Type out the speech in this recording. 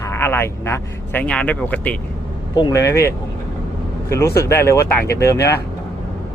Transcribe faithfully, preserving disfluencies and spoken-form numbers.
หาอะไรนะ ใช้งานได้ปกติ พุ่งเลยไหมพี่ พุ่งเลยครับ คือรู้สึกได้เลยว่าต่างจากเดิมใช่ไหม